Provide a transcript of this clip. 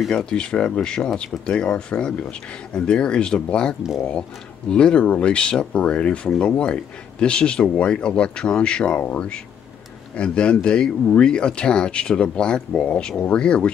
Got these fabulous shots, but they are fabulous. And there is the black ball literally separating from the white. This is the white electron showers, and then they reattach to the black balls over here, which